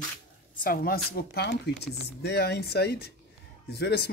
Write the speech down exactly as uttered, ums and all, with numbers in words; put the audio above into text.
Submersible pump, it is there inside. It's very small.